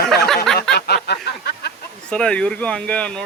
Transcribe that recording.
ಸರ, ಇವ್ರಿಗೂ ಹಂಗ.